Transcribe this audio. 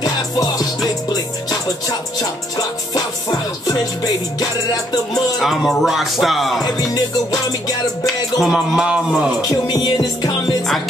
Die for. Blick, blick, chopper, chop, chop, Glock, 5, 5. Trench baby, got it out the mud. I'm a rock star. Every nigga round me got a bag on my mama. Kill me in his comments. I